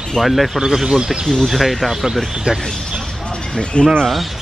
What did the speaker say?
Wild life photography বলতে কী বোঝায় এটা আপনাদের একটু দেখাই। মানে ওনারা